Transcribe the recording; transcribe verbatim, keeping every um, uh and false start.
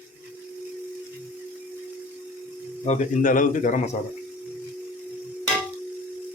Okay, இந்த அளவுக்கு கரம் மசாலா.